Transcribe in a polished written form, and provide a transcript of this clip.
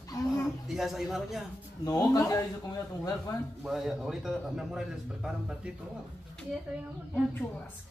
¿Y ya desayunaron ya? No, casi ya hizo comida tu mujer, pues. Vaya, ahorita mi amor les prepara un platito. Sí, está bien, amor. Un churrasco.